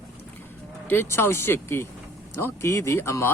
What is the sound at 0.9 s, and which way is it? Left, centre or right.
Speech, left.